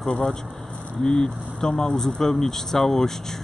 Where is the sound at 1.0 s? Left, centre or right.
Left.